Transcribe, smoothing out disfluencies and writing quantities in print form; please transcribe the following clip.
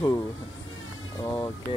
Oke.